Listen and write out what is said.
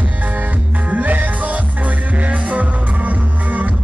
Lejos, muy lejos.